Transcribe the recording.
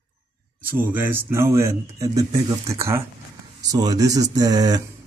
So guys, now we're at the back of the car. So this is the